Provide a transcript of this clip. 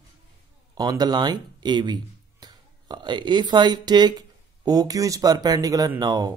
On the line AB. If I take OQ is perpendicular, no.